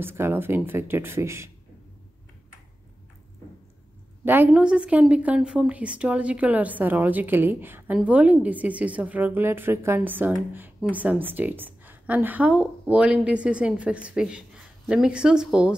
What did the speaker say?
Skull of infected fish. Diagnosis can be confirmed histological or serologically, and whirling disease is of regulatory concern in some states. And how whirling disease infects fish? The myxospores